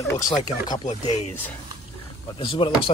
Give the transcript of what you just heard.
It looks like in a couple of days. But this is what it looks like.